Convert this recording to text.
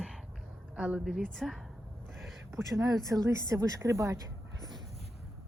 Але дивіться, починаються листя вишкрібати.